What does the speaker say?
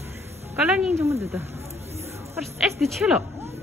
ཀ་ལར་སྙིང་རྗེ་མོ་འདུག་ད། ཨེས་དེ་ཆེ་ལོ།